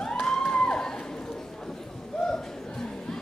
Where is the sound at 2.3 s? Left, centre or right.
Centre.